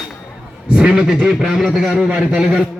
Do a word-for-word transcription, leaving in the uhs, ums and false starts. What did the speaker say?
శ్రీమతి G Premalatha గారు, వారి తల్లిదండ్రులు.